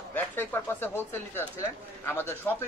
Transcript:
ব্যবসায়িক পারপাসে হোলসেল নিতে যাচ্ছিলেন, আমাদের শপে।